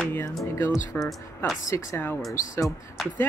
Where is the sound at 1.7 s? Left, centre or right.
Left.